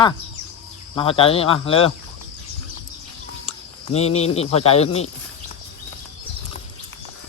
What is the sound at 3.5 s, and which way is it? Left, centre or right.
Speech, centre.